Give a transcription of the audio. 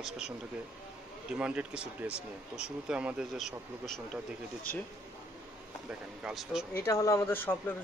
Fashion থেকে demanded কিছু dress নিয়ে। তো শুরুতে আমাদের যে শপ লোকেশনটা দেখিয়ে দিচ্ছি, দেখেন গার্লস ফ্যাশন। এটা হলো আমাদের শপ।